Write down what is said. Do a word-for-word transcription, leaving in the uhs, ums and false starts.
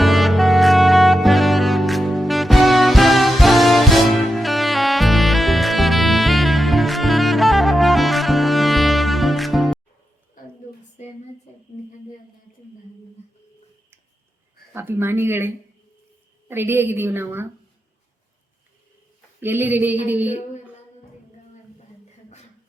ದೋಸೆನ ಚಟ್ನಿ ಅದು ಎಲ್ಲ ತಿಂದಾರ. ಅಭಿಮಾನಿಗಳೇ, ರೆಡಿ ಆಗಿದ್ದೀವಿ ನಾವು. ಎಲ್ಲಿ ರೆಡಿ ಆಗಿದ್ದೀವಿ? ಎಲ್ಲಾನು ಹಿಂಗ ಮಾಡ್ತಾ.